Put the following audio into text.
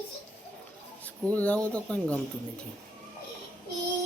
School જવું તો કોઈને ગમતું નથી.